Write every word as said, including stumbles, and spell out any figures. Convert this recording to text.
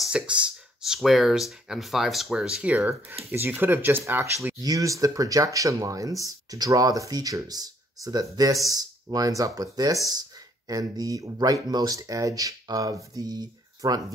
six squares and five squares here, is you could have just actually used the projection lines to draw the features so that this lines up with this and the rightmost edge of the front.